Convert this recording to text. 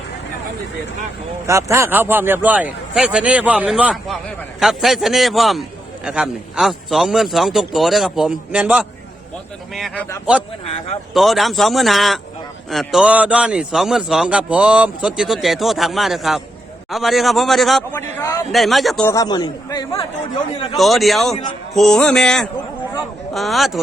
ครับ ถ้าเขาพร้อมเรียบร้อย ใส่เสน่ห์พร้อมแม่นบ่ ครับ ใส่เสน่ห์พร้อมนะครับนี่ เอา 22,000 ทุกตัวเด้อครับผม แม่นบ่ แม่ครับ โอ๊ต ตัวดำ 25,000 ตัวดอนนี่ 22,000 ครับผม สนจิตสนใจโทรทักมาเด้อครับ เอา สวัสดีครับผม สวัสดีครับ สวัสดีครับ ได้มาจักตัวครับมื้อนี้ ได้มาตัวเดียวนี่แหละครับ ตัวเดียว ผู้หื้อแม่ ตัวผู้ครับ โถ